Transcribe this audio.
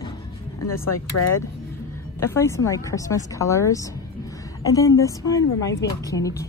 And this like red. Definitely some like Christmas colors. And then this one reminds me of candy.